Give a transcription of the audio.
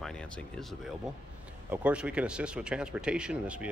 Financing is available. Of course, we can assist with transportation, and this